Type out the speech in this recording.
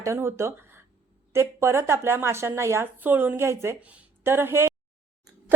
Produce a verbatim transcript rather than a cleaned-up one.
होतं ते परत आपल्या माशांना या चोळून घ्यायचे. तर हे.